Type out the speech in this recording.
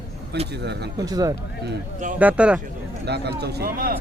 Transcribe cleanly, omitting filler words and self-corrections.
25,000. 25,000. दाताला? दाताला चौशे.